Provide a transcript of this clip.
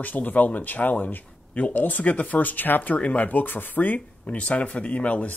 Personal Development Challenge. You'll also get the first chapter in my book for free when you sign up for the email list.